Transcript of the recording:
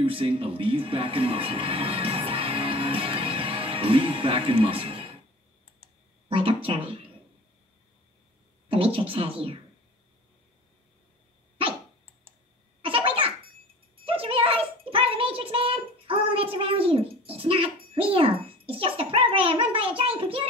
Introducing Aleve Back and Muscle. Aleve Back and Muscle. Wake up, Jeremy. The Matrix has you. Hey! I said wake up! Don't you realize you're part of the Matrix, man? All that's around you, it's not real. It's just a program run by a giant computer.